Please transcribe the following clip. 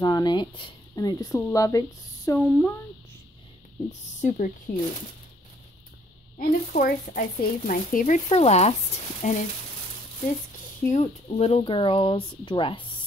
On it, and I just love it so much. It's super cute. And of course, I saved my favorite for last, and it's this cute little girl's dress.